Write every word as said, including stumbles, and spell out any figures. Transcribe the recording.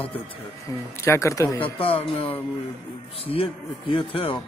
रहते थे। क्या करते थे? कलकत्ता में सीए किए थे।